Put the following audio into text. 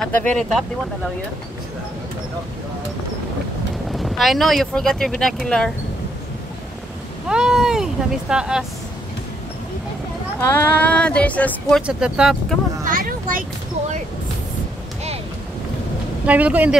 At the very top, they won't allow you. I know, you forgot your binocular. Ay, namiss taas. Ah, there's a sports at the top. Come on. I don't like sports. I will go in there.